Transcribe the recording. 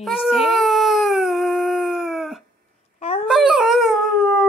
You sing?